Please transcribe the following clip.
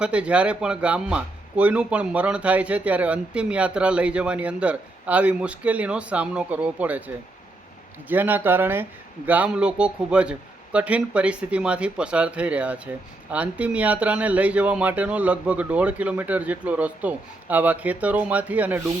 વખતે જ્યારે પણ ગામમાં કોઈનું પણ મરણ થાય છે ત્યારે અંતિમ યાત્રા લઈ જવાની અંદર આવી મુશ્કેલીનો સામનો કરવો પડે છે, જેના કારણે ગામ લોકો ખૂબ જ કઠિન પરિસ્થિતિમાંથી પસાર થઈ રહ્યા છે. અંતિમ યાત્રાને લઈ જવા માટેનો લગભગ 1.5 કિલોમીટર જેટલો રસ્તો આવા ખેતરોમાંથી અને ડુંગર.